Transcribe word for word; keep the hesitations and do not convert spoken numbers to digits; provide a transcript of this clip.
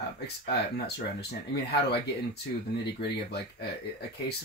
Uh, ex- uh, I'm not sure I understand. I mean, how do I get into the nitty gritty of like a, a case?